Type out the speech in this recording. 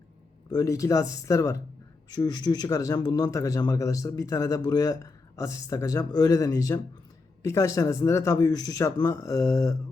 Böyle ikili asistler var. Şu üçlüyü çıkaracağım. Bundan takacağım arkadaşlar. Bir tane de buraya asist takacağım. Öyle deneyeceğim. Birkaç tanesinde de tabii üçlü çarpma.